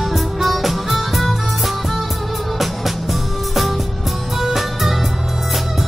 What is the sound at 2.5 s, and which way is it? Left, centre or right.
Music, centre.